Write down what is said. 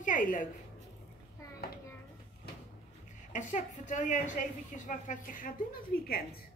Jij leuk? Ja. En Seb, vertel jij eens eventjes wat je gaat doen het weekend.